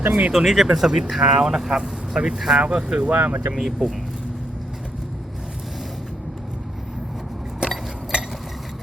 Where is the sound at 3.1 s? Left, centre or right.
Right.